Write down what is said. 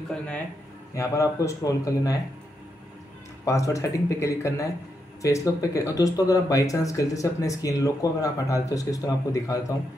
करना है, यहाँ पर आपको स्क्रॉल कर लेना है, पासवर्ड सेटिंग पे क्लिक करना है, फेस लॉक पे क्लिक। और दोस्तों अगर आप बाई चांस गलती से अपने स्क्रीन लॉक को अगर आप हटा देते हो, उसके दोस्तों आपको दिखा देता हूँ।